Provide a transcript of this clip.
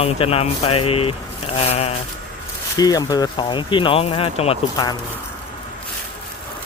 จะนำไป ที่อำเภอสองพี่น้องนะฮะจังหวัดสุพรรณ